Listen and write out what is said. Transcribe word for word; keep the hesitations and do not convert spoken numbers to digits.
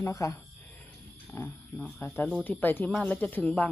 เนาะค่ะ อ่าเนาะค่ะถ้ารู้ที่ไปที่มาแล้วจะถึงบาง